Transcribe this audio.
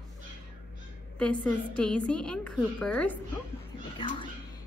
This is Daisy and Cooper's. Oh, here we go.